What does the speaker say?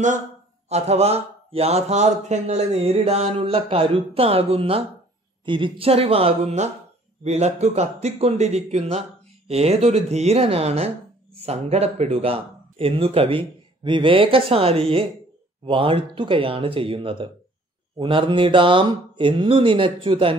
അഥവാ യാഥാർത്ഥ്യങ്ങളെ നേരിടാനുള്ള കരുത്താകുന്ന തിരിച്ചറിവാകുന്ന വിളക്കു കത്തിക്കൊണ്ടിരിക്കുന്ന ഏതൊരു ധീരനാണ് സങ്കടപ്പെടുക എന്നു കവി വിവേകശാലിയെ വാഴ്ത്തുകയാണ് ചെയ്യുന്നത്. ഉണർന്നിടാം എന്നു നിനച്ചു.